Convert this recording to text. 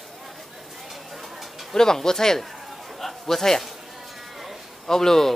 Udah Bang, buat saya tuh. Buat saya. Oh, belum.